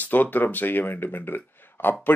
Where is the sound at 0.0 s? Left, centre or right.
Left.